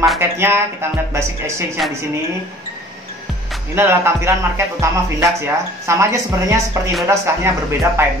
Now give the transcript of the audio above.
Marketnya kita lihat basic exchange-nya di sini. Ini adalah tampilan market utama Vindax ya. Sama aja sebenarnya seperti Indodax, hanya berbeda pair.